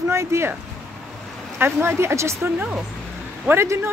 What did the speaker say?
No idea. I have no idea. I just don't know. What I do know.